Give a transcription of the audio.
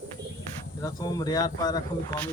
এরকম রেয়ার পায়রা খুবই কমই।